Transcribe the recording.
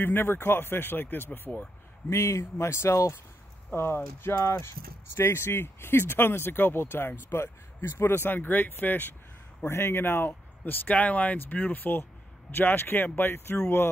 We've never caught fish like this before. Me, myself, Josh, Stacy, he's done this a couple of times, but he's put us on great fish. We're hanging out. The skyline's beautiful. Josh can't bite through.